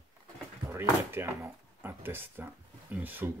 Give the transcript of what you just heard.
Rimettiamo a testa in su.